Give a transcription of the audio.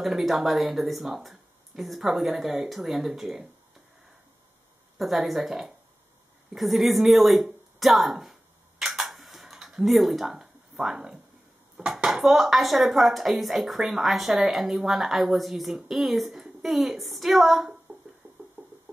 Going to be done by the end of this month. This is probably going to go till the end of June. But that is okay, because it is nearly done. Nearly done, finally. For eyeshadow product, I use a cream eyeshadow, and the one I was using is the Stila.